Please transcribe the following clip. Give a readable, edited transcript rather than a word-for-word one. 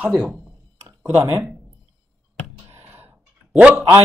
하대요. 그 다음에 What I